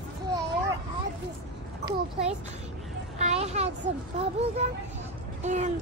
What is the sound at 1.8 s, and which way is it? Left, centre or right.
A child's voice, centre.